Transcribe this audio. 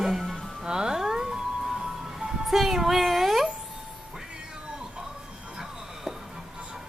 아, 세영이 뭐해?